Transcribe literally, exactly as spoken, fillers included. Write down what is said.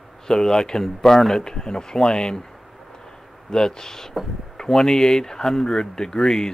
so that I can burn it in a flame that's twenty-eight hundred degrees.